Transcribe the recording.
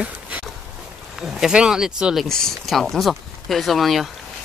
Jag filmar lite så längs kanten så. Hur som man gör.